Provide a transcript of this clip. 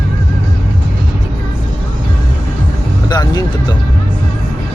Ada anjing ke tu?